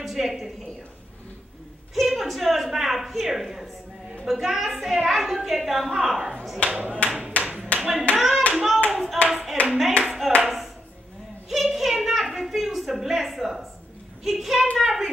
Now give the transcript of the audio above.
Rejected him. People judge by appearance, but God said, I look at the heart. When God molds us and makes us, he cannot refuse to bless us. He cannot